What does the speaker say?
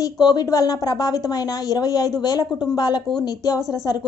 Covid వలన ప్రభావితమైన 25,000 కుటుంబాలకు నిత్యావసర సరుకులు.